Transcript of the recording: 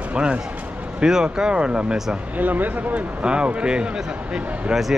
Buenas. ¿Pido acá o en la mesa? En la mesa, joven. Ah, ok. En la mesa. Sí. Gracias.